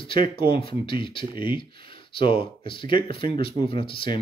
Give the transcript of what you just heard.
Take going from D to E. So it's to get your fingers moving at the same